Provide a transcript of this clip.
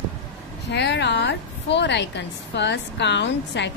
Here are four icons. First count, second.